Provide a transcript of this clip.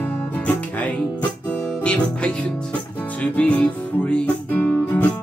Became impatient to be free.